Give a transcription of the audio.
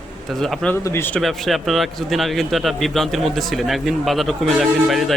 তা আপনারা তো বিশিষ্ট ব্যবসায়ী, আপনারা কিছুদিন আগে কিন্তু একটা বিভ্রান্তির মধ্যে ছিলেন, একদিন বাজারটা কমে যায়, একদিন বাইরে যায়।